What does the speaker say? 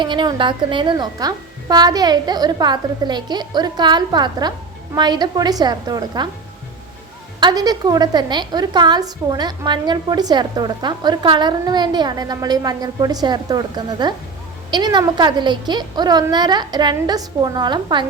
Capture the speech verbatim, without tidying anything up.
എങ്ങനെ ഉണ്ടാക്കുന്നതെന്ന് നോക്കാം. അപ്പോൾ ആദ്യമായിട്ട് ഒരു പാത്രത്തിലേക്ക് ഒരു കാൽ പാത്രം മൈദപ്പൊടി ചേർത്ത് കൊടുക്കാം. അതിന്റെ കൂടെ തന്നെ ഒരു കാൽ സ്പൂണ് മഞ്ഞൾപ്പൊടി ചേർത്ത് കൊടുക്കാം. ഒരു കളറിന് വേണ്ടിയാണ് നമ്മൾ ഈ മഞ്ഞൾപ്പൊടി ചേർത്ത് കൊടുക്കുന്നത്. ഇനി നമുക്കതിലേക്ക് ഒരു ഒന്നര രണ്ട് സ്പൂണോളം പഞ്ച